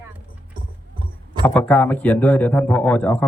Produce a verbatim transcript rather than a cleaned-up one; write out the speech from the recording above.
เอาปากกามาเขียนด้วยเดี๋ยวท่านผอจะเอาเข้า